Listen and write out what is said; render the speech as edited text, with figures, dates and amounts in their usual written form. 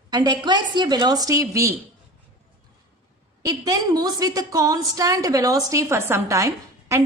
and acquires a velocity v. It then moves with a constant velocity for some time and